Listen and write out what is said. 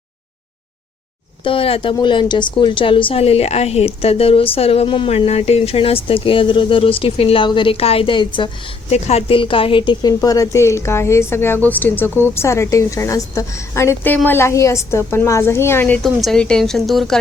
तर आता मुलांच्या स्कूल चालू झालेले आहेत, तर दररोज सर्व मम्मांना टेन्शन असतं की दररोज दररोज टिफिनला वगैरे काय द्यायचं, ते खातील का, हे टिफिन परत येईल का, हे सगळ्या गोष्टींचं खूप सारं टेन्शन असतं आणि ते मलाही असतं. पण माझंही आणि तुमचंही टेन्शन दूर.